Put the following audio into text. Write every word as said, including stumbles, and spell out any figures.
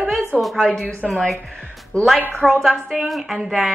So we'll probably do some like light curl dusting and then